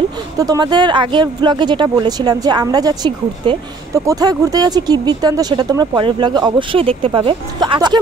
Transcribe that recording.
তো তোমাদের আগের ব্লগে যেটা বলেছিলাম যে আমরা যাচ্ছি ঘুরতে, তো কোথায় ঘুরতে যাচ্ছি কী বৃত্তান্ত সেটা তোমরা পরের ব্লগে অবশ্যই দেখতে পাবে। তো আজকে।